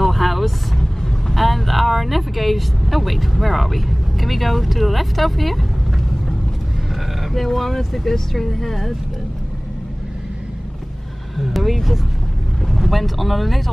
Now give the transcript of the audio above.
House and our navigation. Oh wait, where are we? Can we go to the left over here? They want us to go straight ahead, but we just went on a little.